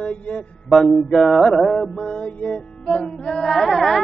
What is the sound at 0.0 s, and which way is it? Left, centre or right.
Music, left.